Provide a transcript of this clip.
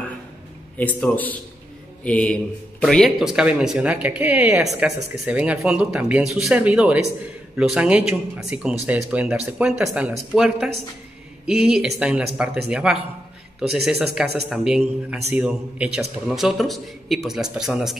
Estos proyectos. Cabe mencionar que aquellas casas que se ven al fondo también sus servidores los han hecho, así como ustedes pueden darse cuenta, están las puertas y están en las partes de abajo. Entonces esas casas también han sido hechas por nosotros y pues las personas que